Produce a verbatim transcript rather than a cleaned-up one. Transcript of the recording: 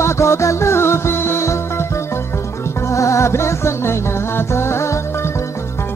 Koo galuufi bineensa na nyaata.